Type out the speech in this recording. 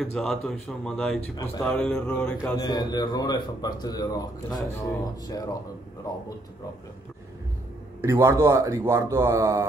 Insomma, dai, ci può stare l'errore, cazzo. L'errore fa parte del rock, se no sei robot proprio. Riguardo a